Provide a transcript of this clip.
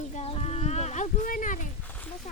अगुवानारे।